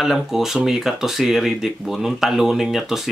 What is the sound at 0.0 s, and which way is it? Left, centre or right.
Speech, centre.